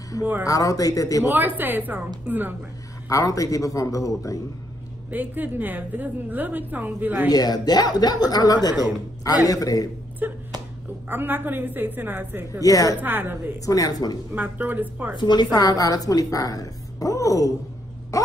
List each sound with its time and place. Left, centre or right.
0.2 s a woman's voice: right
0.5 s a woman's voice: left
1.3 s a woman's voice: right
3.1 s a woman's voice: left
5.1 s a woman's voice: right
7.2 s a woman's voice: left
10.2 s a woman's voice: right
12.6 s a woman's voice: left
13.0 s a woman's voice: right
13.7 s a woman's voice: left
14.3 s a woman's voice: right
15.1 s a woman's voice: left